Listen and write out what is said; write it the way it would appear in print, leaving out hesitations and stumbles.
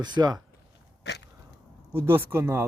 Вся удосконалена.